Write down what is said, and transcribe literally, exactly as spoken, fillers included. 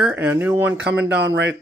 And a new one coming down right